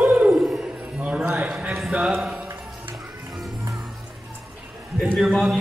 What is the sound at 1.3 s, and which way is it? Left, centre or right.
Clip-clop, centre.